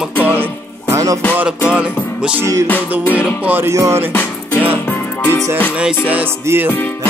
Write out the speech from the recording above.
Calling. I know for the calling, but she love the way the party on it. Yeah, it's a nice ass deal.